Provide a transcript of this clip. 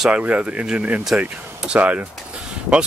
Side we have the engine intake side. Most